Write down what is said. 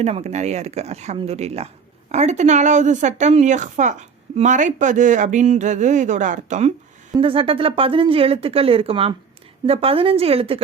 நமக்கு நிறையா இருக்குது, அல்ஹம்துலில்லாஹ். அடுத்து நாலாவது சட்டம் இஹ்ஃபா, மறைப்பது அப்படின்றது இதோட அர்த்தம். இந்த சட்டத்தில் 15 எழுத்துக்கள் இருக்குமா. இந்த 15 எழுத்துக்கள்.